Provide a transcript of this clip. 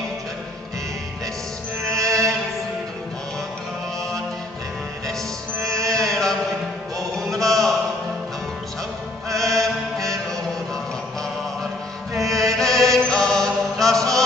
E laissez le filo. E laissez la.